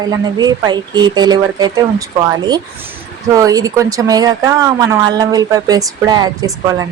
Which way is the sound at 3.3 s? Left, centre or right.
Centre.